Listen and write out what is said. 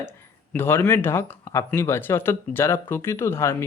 ধর্মের ঢাক আপনি বাজে, অর্থাৎ যারা প্রকৃত ধার্মিক।